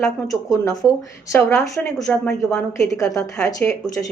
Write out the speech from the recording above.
લાખનો ચોખ્ખો નફો. સૌરાષ્ટ્ર અને ગુજરાતમાં યુવાનો ખેતી કરતા થયા છે. ઉચ્ચ.